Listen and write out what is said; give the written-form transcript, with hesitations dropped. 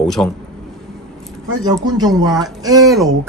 補充。有觀眾話 L。